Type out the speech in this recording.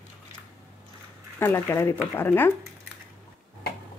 நல்லா கிளறி இப்போ பாருங்கள்.